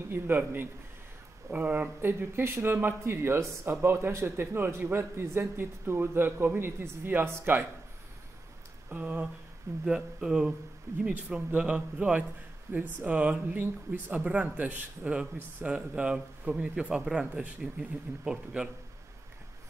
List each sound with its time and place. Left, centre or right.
0.1 s a man's voice: right
8.9 s speech: centre
12.7 s a man's voice: right
13.0 s speech: centre